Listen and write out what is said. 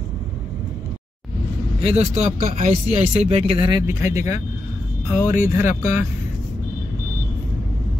ये दोस्तों आपका ICICI bank इधर है, दिखाई देगा। और इधर आपका।